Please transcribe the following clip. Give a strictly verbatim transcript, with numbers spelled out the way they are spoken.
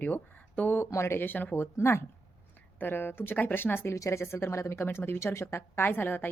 Video तो monetisation होत नाही. तर अ, तुमचे काही प्रश्न असतील, विचारायचे असेल तर मला तुम्ही कमेंट्समध्ये विचारू शकता. काय झालं ताई?